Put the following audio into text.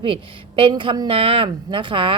ผิดเป็นคำนามนะคะ